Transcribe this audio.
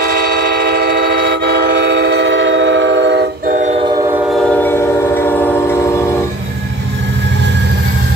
(no speech)